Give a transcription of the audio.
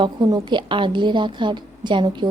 তখন ওকে আগলে রাখার যেন কেউ।